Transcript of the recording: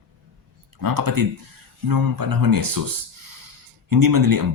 Mga kapatid, nung panahon ni Jesus, hindi madali ang